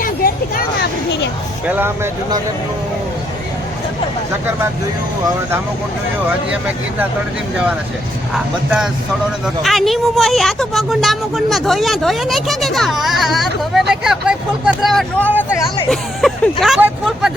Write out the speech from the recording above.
ઘેરથી કાં આપણે ફેર્યા? પહેલા અમે જુનાગઢનું સક્કરબાગ જોયું, હવે દામોકુંડ જોયું, હજી અમે ગીરના તળેટીમાં જવાના છે. બધા સ્થળોને આ નીમુ મોહી હાથું પગું દામોકુંડમાં ધોયા ધોયા નાખ્યા કે કા? હવે ને કે કોઈ ફૂલ પધરાવા ન આવે તો હાલે. કોઈ ફૂલ.